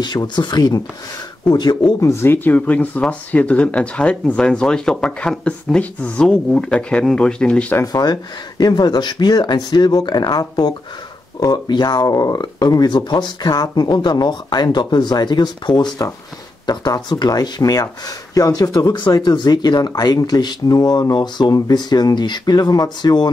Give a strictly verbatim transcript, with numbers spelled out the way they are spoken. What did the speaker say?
Ich schon zufrieden. Gut, hier oben seht ihr übrigens, was hier drin enthalten sein soll. Ich glaube, man kann es nicht so gut erkennen durch den Lichteinfall. Jedenfalls das Spiel, ein Steelbook, ein Artbook, äh, ja, irgendwie so Postkarten und dann noch ein doppelseitiges Poster. Doch dazu gleich mehr. Ja, und hier auf der Rückseite seht ihr dann eigentlich nur noch so ein bisschen die Spielinformationen.